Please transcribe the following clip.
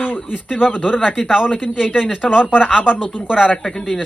স্থিরভাবে ধরে রাখি তাহলে কিন্তু এইটা ইনস্টল হওয়ার পরে আবার নতুন করে আরেকটা কিন্তু।